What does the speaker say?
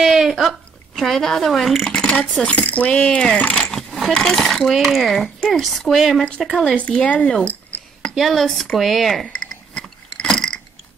Oh, try the other one. That's a square. Put the square. Here, square. Match the colors. Yellow. Yellow square.